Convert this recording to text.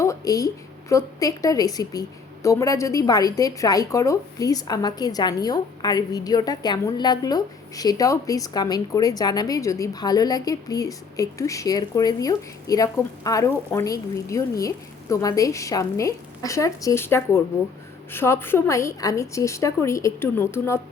এই প্রত্যেকটা রেসিপি তোমরা যদি বাড়িতে ট্রাই করো, প্লিজ আমাকে জানিও। আর ভিডিওটা কেমন লাগলো সেটাও প্লিজ কমেন্ট করে জানাবে। যদি ভালো লাগে প্লিজ একটু শেয়ার করে দিও। এরকম আরও অনেক ভিডিও নিয়ে তোমাদের সামনে আসার চেষ্টা করব। সব সময় আমি চেষ্টা করি একটু নতুনত্ব।